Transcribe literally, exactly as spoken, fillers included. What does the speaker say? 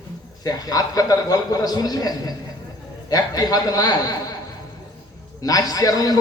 সে হাত কাটার গল্পটা শুনলেন? একটি হাত নাই, নাচতে আরম্ভ।